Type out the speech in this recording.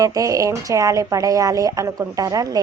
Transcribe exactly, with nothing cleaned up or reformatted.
అయితే ఏం చేయాలి, పడేయాలి అనుకుంటారా?